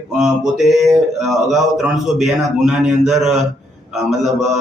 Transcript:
પોતે અગાઉ 302ના ગુનાની અંદર મતલબ.